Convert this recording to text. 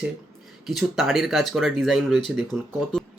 কিছু তারের কাজ করা ডিজাইন রয়েছে, দেখুন কত।